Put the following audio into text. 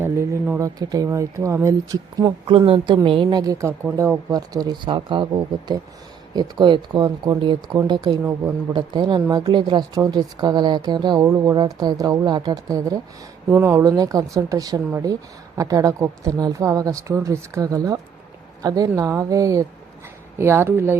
ಅಲ್ಲಿ ಇಲ್ಲಿ ನೋಡೋಕ್ಕೆ ಟೈಮ್ ಆಯಿತು. ಆಮೇಲೆ ಚಿಕ್ಕ ಮಕ್ಕಳನ್ನಂತೂ ಮೇಯ್ನಾಗಿ ಕರ್ಕೊಂಡೇ ಹೋಗ್ಬಾರ್ದು ರೀ, ಸಾಕಾಗಿ ಹೋಗುತ್ತೆ. ಎತ್ಕೊ ಎತ್ಕೊ ಅಂದ್ಕೊಂಡು ಎತ್ಕೊಂಡೇ ಕೈ ನೋವು ಬಂದ್ಬಿಡುತ್ತೆ. ನನ್ನ ಮಗಳಿದ್ರೆ ಅಷ್ಟೊಂದು ರಿಸ್ಕ್ ಆಗಲ್ಲ, ಯಾಕೆಂದರೆ ಅವಳು ಓಡಾಡ್ತಾಯಿದ್ರೆ, ಅವಳು ಆಟ ಆಡ್ತಾಯಿದ್ರೆ ಇವನು ಅವಳನ್ನೇ ಕಾನ್ಸಂಟ್ರೇಷನ್ ಮಾಡಿ ಆಟ ಆಡೋಕೆ ಹೋಗ್ತಾನಲ್ವ, ಆವಾಗ ಅಷ್ಟೊಂದು ರಿಸ್ಕ್ ಆಗಲ್ಲ. ಅದೇ ನಾವೇ ಯಾರೂ ಇಲ್ಲ.